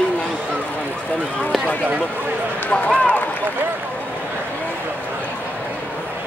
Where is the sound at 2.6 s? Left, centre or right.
Left.